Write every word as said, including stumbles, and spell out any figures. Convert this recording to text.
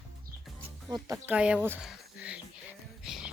Вот такая вот.